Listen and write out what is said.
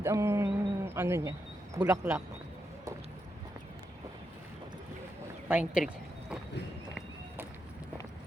Ang ano niya, bulaklak. Pine tree.